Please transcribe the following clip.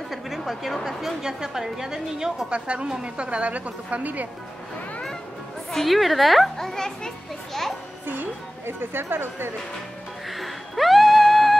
Servir en cualquier ocasión, ya sea para el Día del Niño o pasar un momento agradable con tu familia. Sí, ¿verdad? O sea, ¿es especial? Sí, especial para ustedes. ¡Ah!